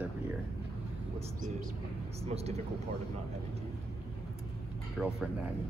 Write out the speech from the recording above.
Every year. What's the most difficult part of not having teeth? Girlfriend nagging.